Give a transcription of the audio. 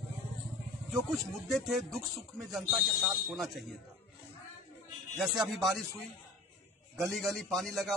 जो कुछ मुद्दे थे दुख सुख में जनता के साथ होना चाहिए था। जैसे अभी बारिश हुई, गली गली पानी लगा।